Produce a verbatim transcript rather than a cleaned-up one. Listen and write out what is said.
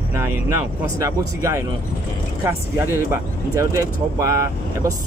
Na now consider abɔkyi guy no cars bi ade reba nti ɛde tɔ baa ɛbɛ.